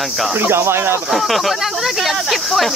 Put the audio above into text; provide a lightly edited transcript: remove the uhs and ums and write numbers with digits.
なんか振りが甘いなとか。ここなんとなくやっつけっぽい。